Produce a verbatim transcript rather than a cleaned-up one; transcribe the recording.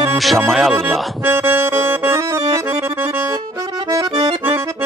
সামায়াল্লাহ।